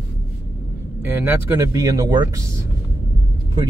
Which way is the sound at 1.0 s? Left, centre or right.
Centre.